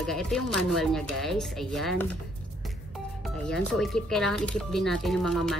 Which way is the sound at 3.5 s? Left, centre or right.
Centre.